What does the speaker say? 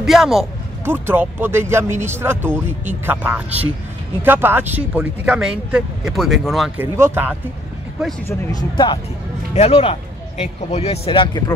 Abbiamo purtroppo degli amministratori incapaci, incapaci politicamente, che poi vengono anche rivotati, e questi sono i risultati. E allora, ecco, voglio essere anche